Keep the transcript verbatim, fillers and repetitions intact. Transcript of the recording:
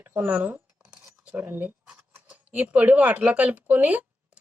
పెట్టుకున్నాను చూడండి. ఈ పొడి వాటర్లో కలుపుకొని.